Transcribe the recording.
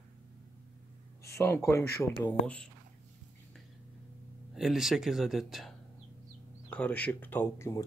Son koymuş olduğumuz 58 adet karışık tavuk yumurtası.